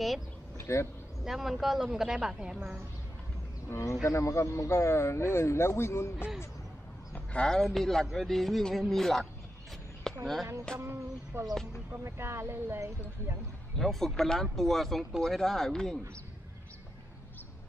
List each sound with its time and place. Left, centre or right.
0.6 s a sound: left
1.2 s speech: centre
3.6 s speech: left
7.2 s speech: centre
10.1 s a sound: centre
10.8 s speech: right
13.7 s speech: centre